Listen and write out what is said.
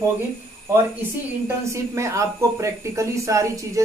होगी और इसी इंटर्नशिप में आपको प्रैक्टिकली सारी चीजें।